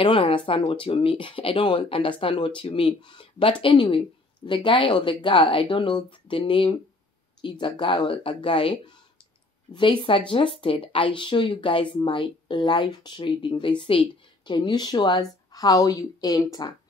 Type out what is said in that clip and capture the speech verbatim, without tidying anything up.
I don't understand what you mean. I don't understand what you mean. But anyway, the guy or the girl, I don't know the name, it's a guy or a guy. They suggested I show you guys my live trading. They said, can you show us how you enter?